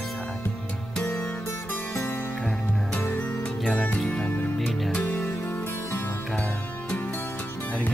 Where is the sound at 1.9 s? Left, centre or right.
Left.